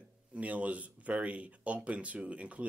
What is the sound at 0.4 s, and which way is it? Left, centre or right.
Speech, right.